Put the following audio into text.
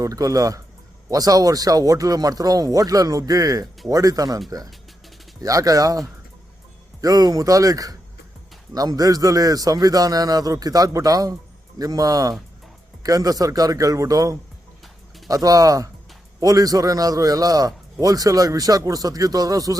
ಉಟ್ಕೊಲ್ಲ ಹೊಸ ವರ್ಷ ಹೋಟ್ಲ್ ಮಾಡ್ತಾರೋ, ಅವ್ನು ಹೋಟ್ಲಲ್ಲಿ ನುಗ್ಗಿ ಹೊಡಿತಾನಂತೆ. ಯಾಕಯ್ಯ? ಯೋ ಮುತಾಲಿಕ್, ನಮ್ಮ ದೇಶದಲ್ಲಿ ಸಂವಿಧಾನ ಏನಾದರೂ ಕಿತ್ತಾಕ್ಬಿಟ್ಟ ನಿಮ್ಮ ಕೇಂದ್ರ ಸರ್ಕಾರ ಕೇಳ್ಬಿಟ್ಟು, ಅಥವಾ ಪೊಲೀಸರು ಏನಾದರೂ ಎಲ್ಲ ಹೋಲ್ಸೇಲಾಗಿ ವಿಷ ಕುಡ್ದು ಸತ್ಗಿತ್ತು ಅಂದ್ರೆ?